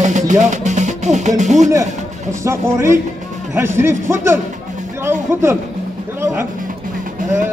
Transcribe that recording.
الفرنسية. وكنقول الصقوري الحاج شريف تفضل تفضل. نعم.